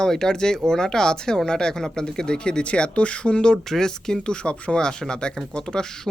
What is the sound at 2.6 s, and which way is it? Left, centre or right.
Speech, left.